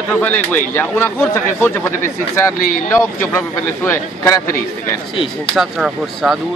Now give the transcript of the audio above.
Trofeo Laigueglia, una corsa che forse potrebbe strizzargli l'occhio proprio per le sue caratteristiche. Sì, senz'altro una corsa dura.